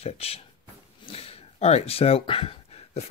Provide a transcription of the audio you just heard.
Stitch. All right, so the